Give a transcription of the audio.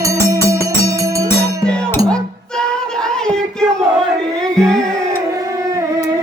ಹೊತ್ತಾದ ಈಕಿ ಮೋರಿಗೆ.